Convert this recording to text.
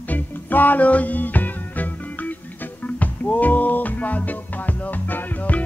Follow ye. Oh, follow, follow, follow.